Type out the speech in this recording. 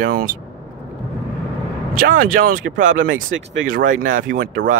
Jones? Jon Jones could probably make six figures right now if he went to